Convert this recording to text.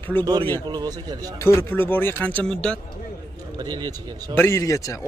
Puli borga. Puli bo'lsa kelishamiz. 4 puli borga qancha muddat? 1 yilgacha kelishamiz. 1 yilgacha.